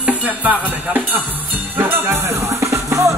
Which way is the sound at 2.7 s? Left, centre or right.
Right.